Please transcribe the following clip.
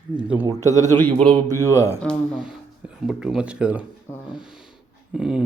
இந்த முட்டை தெரிஞ்சு இவ்வளோ வியூவா? ஆமாம். ரொம்ப டூ மச் அதெல்லாம். ம்.